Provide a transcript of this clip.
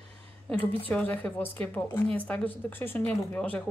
Lubicie orzechy włoskie, bo u mnie jest tak, że Krzysiu nie lubi orzechów.